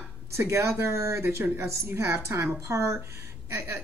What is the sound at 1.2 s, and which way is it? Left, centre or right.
Speech, right.